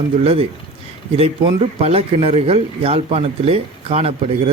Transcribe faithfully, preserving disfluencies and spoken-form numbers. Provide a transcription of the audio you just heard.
வந்துள்ளது. இதை போன்று பல கிணறுகள் யாழ்ப்பாணத்திலே காணப்படுகிறது.